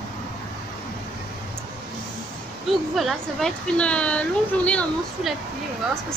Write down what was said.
Donc voilà, ça va être une longue journée normalement sous la pluie. On va voir ce que